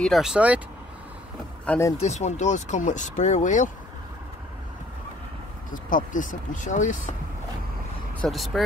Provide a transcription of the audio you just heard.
Either side. And then this one does come with a spare wheel. Just pop this up and show you. So the spare